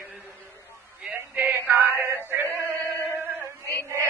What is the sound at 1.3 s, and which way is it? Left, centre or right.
Male singing, right.